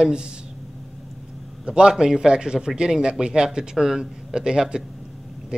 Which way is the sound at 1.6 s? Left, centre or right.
Right.